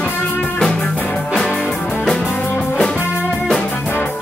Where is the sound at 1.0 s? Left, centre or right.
Left.